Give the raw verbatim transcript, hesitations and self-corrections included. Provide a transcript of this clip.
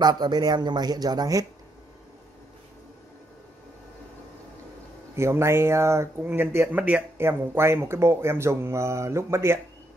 Đặt ở bên em nhưng mà hiện giờ đang hết. Thì hôm nay cũng nhân tiện mất điện, em cũng quay một cái bộ em dùng lúc mất điện.